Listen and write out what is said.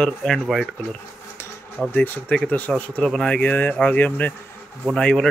And white colour. आप देख सकते हैं कितना साफ़ सुथरा बनाया गया है। आगे हमने बुनाई वाला।